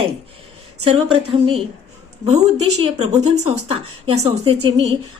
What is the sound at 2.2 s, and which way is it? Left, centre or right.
A woman's voice, right.